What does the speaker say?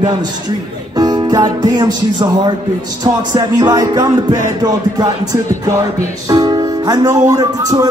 Down the street. Goddamn, she's a hard bitch. Talks at me like I'm the bad dog that got into the garbage. I know that the toilet.